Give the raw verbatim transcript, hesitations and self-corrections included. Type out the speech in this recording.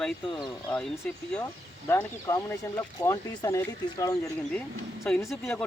రైతు ఇన్సిపియో దానికి కాంబినేషన్లో క్వాంటిటీస్ అనేది తీసుకురావడం జరిగింది. సో ఇన్సిపియో.